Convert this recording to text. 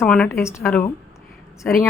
டேஸ்ட்டாக இருக்கும். சரிங்க.